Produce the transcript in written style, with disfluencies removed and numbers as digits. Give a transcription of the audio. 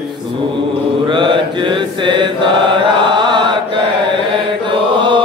सूरज से ज़रा कह दो।